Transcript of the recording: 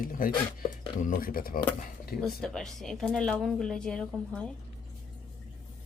হয় কি, তোমার নখে ব্যথা পাবে না, ঠিক আছে? বুঝতে পারছি। এখানে লবণগুলো যেরকম হয়।